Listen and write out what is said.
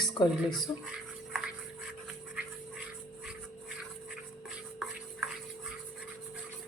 કરી લઈશું.